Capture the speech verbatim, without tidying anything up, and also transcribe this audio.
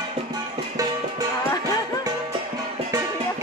(no speech)